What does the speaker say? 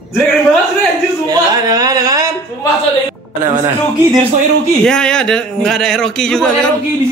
Jelek banget sih anjir, sumpah. Ya kan, ya kan. Sumpah, ada Mana? Eroki, there's no Eroki. Ya, nggak ada Eroki juga kan. Eroki di.